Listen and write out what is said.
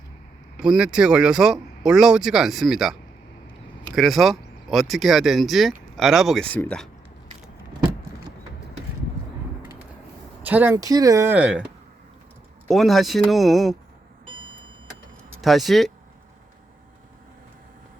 본네트에 걸려서 올라오지가 않습니다. 그래서 어떻게 해야 되는지 알아보겠습니다. 차량 키를 on 하신 후 다시